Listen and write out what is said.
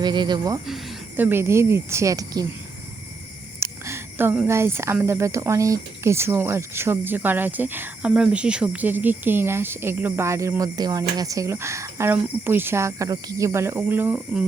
বেঁধে দেবো, তো বেঁধেই দিচ্ছি আর কি। তো গাইস, আমাদের বাড়িতে অনেক কিছু আর সবজি করা আছে। আমরা বেশি সবজি আর কি কিনি না, এগুলো বাড়ির মধ্যে অনেক আছে এগুলো। আরও পুঁই শাক আরও কী কী বলে ওগুলো।